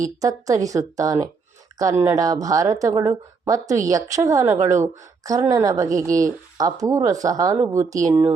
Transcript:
ತತ್ತರಿಸುತ್ತಾನೆ. ಕನ್ನಡ ಭಾರತಗಳು ಮತ್ತು ಯಕ್ಷಗಾನಗಳು ಕರ್ಣನ ಬಗೆಗೆ ಅಪೂರ್ವ ಸಹಾನುಭೂತಿಯನ್ನು.